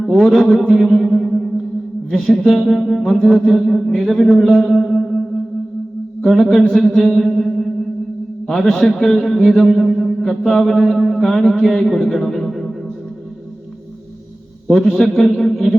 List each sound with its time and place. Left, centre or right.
0.0 s a man's voice: centre
0.9 s music: centre
2.0 s speech: centre
7.2 s music: centre
8.4 s a man's voice: centre
11.8 s music: centre
14.9 s speech: centre